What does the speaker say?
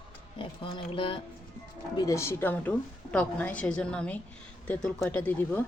এখন এগুলা বিদেশি টমেটো, টক নাই, সেই জন্য আমি তেঁতুল কয়টা দিয়ে দিব।